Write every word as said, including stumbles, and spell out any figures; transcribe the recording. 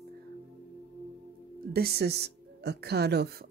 This is a card of